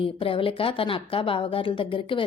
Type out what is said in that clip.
ప్రవళిక తన అక్క బావగారుల దగ్గరికి.